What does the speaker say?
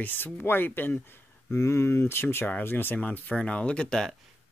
Swipe and Chimchar. I was going to say Monferno. Look at that.